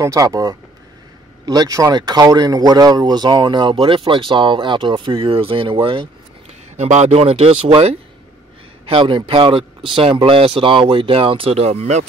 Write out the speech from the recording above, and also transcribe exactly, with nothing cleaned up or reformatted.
Some type of electronic coating, whatever was on there, but it flakes off after a few years anyway. And by doing it this way, having it powder sandblasted all the way down to the metal.